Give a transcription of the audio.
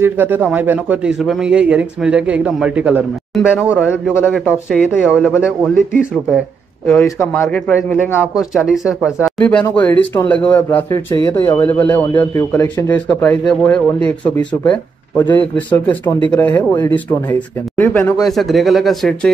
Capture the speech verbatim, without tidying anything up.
Visit करते हैं तो हमारी बहनों को तीस रुपए में ये इयरिंग्स मिल जाएंगे एकदम मल्टी कलर में। इन बहनों को royal blue colour के टॉप्स चाहिए तो ये अवेलेबल है ओनली तीस रुपए और इसका मार्केट प्राइस मिलेगा आपको चालीस से पचास। भी बहनों को एडी स्टोन लगे हुए ब्रासलेट चाहिए तो ये अवेलेबल है only on Pihu collection. जो इसका प्राइस है वो है ओनली एक सौ बीस रुपए और जो ये क्रिस्टल के स्टोन दिख रहे हैं वो एडी स्टोन है इसके अंदर। भी बहनों को ऐसा ग्रे कलर का सेट चाहिए।